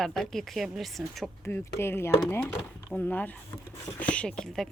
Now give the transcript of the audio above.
Bardak yıkayabilirsiniz. Çok büyük değil yani. Bunlar şu şekilde.